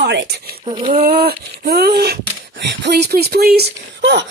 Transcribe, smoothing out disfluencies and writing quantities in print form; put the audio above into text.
Got it. Please, please, please. Oh,